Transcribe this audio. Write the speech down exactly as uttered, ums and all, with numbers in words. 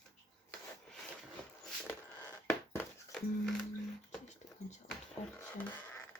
Mm, gdzieś tu będzie otwarcie.